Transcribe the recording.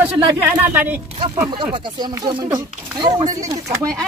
Rashin lafiya na Allah ne. Kafa mu kafa ka sai mun je mun ji. Wurin likita. Akwai.